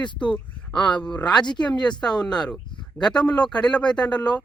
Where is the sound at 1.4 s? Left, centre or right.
Left.